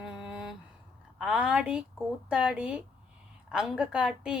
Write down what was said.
ஆடி கூத்தாடி அங்கே காட்டி.